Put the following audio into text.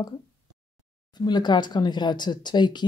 De formulekaart kan ik eruit twee kiezen.